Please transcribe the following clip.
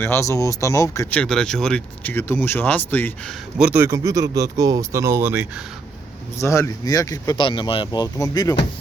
Газова установка. Чек, до речі, горить тільки тому, що газ стоїть. Бортовий комп'ютер додатково встановлений. Взагалі ніяких питань немає по автомобілю.